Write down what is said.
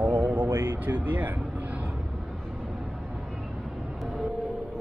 All the way to the end.